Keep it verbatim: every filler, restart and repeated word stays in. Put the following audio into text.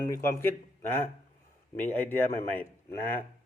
มีความคิดนะฮะ มีไอเดียใหม่ๆนะฮะ